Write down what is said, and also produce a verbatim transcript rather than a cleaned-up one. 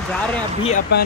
जा रहे हैं अभी अपन।